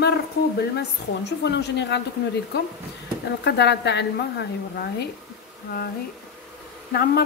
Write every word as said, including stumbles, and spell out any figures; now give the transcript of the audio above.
مرقوا بالماء سخون. شوفوا أنا en général دوك نوري لكم القدرة تاع الماء، ها هي وراهي، ها هي نعمر.